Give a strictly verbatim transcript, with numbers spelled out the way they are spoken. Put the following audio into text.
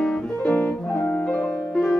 (no speech)